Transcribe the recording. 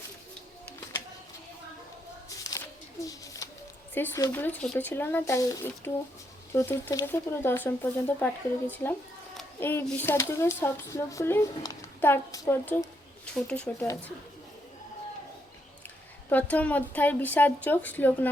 সেই শ্লোকগুলো ছোটো ছিল না, তাই একটু চতুর্থ থেকে পুরো দশম পর্যন্ত পাঠ করে গেছিলাম। এই বিষাদযোগের সব শ্লোকগুলোই তাৎপর্য ছোট ছোট আছে। প্রথম অধ্যায় বিষাদযোগ, শ্লোক।